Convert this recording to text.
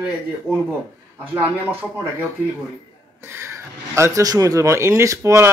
যে অনুভব, আসলে আমি আমার স্বপ্নটাকেও ফিল করি। আচ্ছা সুমিত, মানে ইংলিশ পড়া।